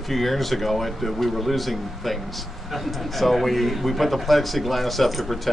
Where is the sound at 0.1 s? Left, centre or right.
Centre.